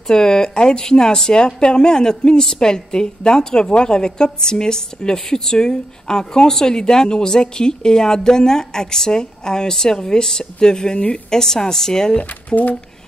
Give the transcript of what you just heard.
Aide financière permet à notre municipalité d'entrevoir avec optimisme le futur en consolidant nos acquis et en donnant accès à un service devenu essentiel pour